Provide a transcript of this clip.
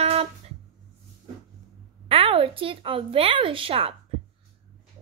Our teeth are very sharp.